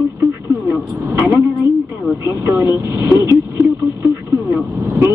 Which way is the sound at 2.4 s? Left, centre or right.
Right.